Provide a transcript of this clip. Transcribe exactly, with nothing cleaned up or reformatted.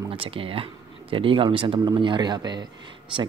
Mengeceknya ya. Jadi kalau misalnya teman-teman nyari H P.